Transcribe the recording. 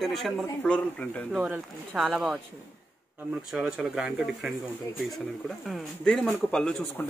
మనకు floral print. Floral print చాలా బాగా వచ్చింది. మనకు చాలా చాలా గ్రాండ్ గా డిఫరెంట్ గా ఉంటుంది పీస్ అనేది కూడా. దీన్ని మనకు పళ్ళు చూసుకుంటే.